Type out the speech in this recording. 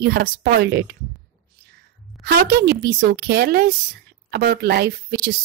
You have spoiled it. How can you be so careless about life, which is